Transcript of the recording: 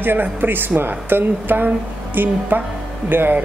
Majalah Prisma tentang impak dari